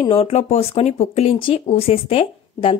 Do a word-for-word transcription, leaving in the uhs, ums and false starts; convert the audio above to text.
నోట్లో పోసుకొని పుక్కిలించి ఊసేస్తే దంత.